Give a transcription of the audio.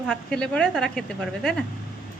ভাত খেলে পরে তারা খেতে পারবে, তাই না?